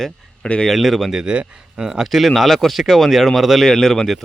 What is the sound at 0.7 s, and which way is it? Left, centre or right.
Speech, centre.